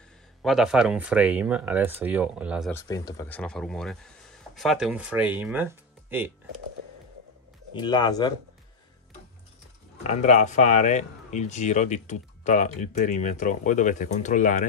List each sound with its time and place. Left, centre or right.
0.4 s speech: centre
2.7 s speech: centre
7.7 s speech: centre
10.0 s speech: centre